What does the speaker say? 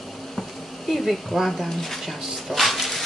I wykładam ciasto.